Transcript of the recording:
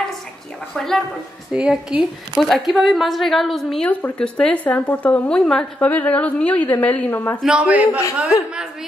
Aquí abajo del árbol. Sí, aquí. Pues aquí va a haber más regalos míos porque ustedes se han portado muy mal. Va a haber regalos míos y de Meli nomás. No, va a haber más míos.